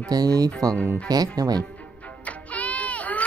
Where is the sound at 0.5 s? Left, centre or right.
Centre.